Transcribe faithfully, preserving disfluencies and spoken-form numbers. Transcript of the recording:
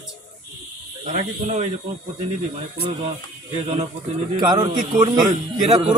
তারা কি কোনো এই যে কোনো প্রতিনিধি, মানে কোনো জন- যে জনপ্রতিনিধি? কারোর কি কর্মী এরা কোনো।